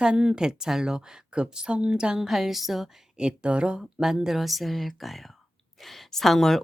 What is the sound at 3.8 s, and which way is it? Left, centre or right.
A woman's voice, centre.